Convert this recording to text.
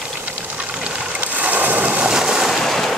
(no speech)